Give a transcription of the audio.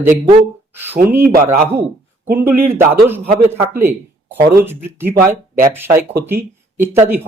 দেখব শনি বা রাহু কুণ্ডলীর দ্বাদশ ভাবে থাকলে খরচ বৃদ্ধি পায়, ব্যবসায় ক্ষতি ইত্যাদি।